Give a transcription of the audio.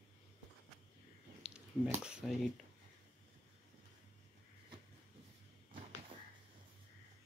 Back side.